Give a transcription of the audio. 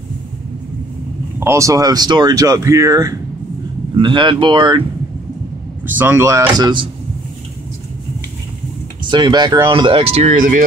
Also have storage up here in the headboard for sunglasses. Stepping back around to the exterior of the vehicle.